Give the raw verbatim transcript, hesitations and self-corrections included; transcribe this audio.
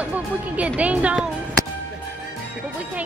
But we can get ding dongs. But we can't.